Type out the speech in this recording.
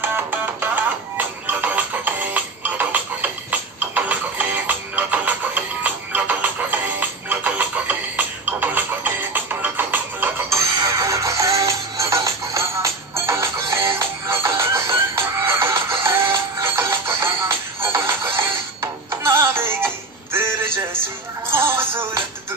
ना देखी तेरे जैसी खूबसूरत।